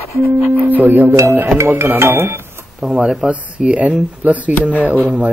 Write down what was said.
Sorry, अगर हमने NMOS बनाना हो तो हमारे पास ये N plus reason है और हमारे।